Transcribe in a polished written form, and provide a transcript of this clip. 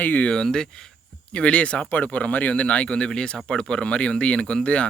வந்து வெளியே சாப்பாடு போடுற மாதிரி வந்து நாய்க்கு வந்து வெளியே சாப்பாடு போடுற மாதிரி வந்து எனக்கு வந்து.